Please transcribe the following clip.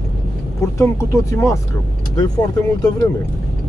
Purtăm cu toții mască de foarte multă vreme.